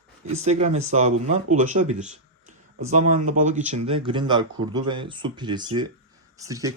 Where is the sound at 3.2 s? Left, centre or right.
Right.